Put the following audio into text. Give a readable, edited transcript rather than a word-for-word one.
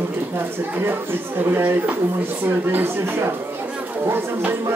15 лет представляет Уманскую ДСШ. Боксом занимается.